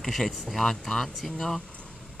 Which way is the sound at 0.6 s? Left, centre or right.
Centre.